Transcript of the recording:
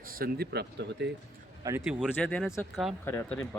संधी प्राप्त होते आणि ती ऊर्जा देण्याचं काम खऱ्या अर्थाने.